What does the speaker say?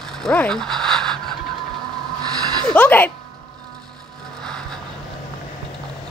Run. Okay.